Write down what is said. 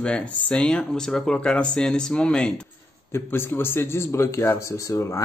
Tiver senha, você vai colocar a senha nesse momento. Depois que você desbloquear o seu celular,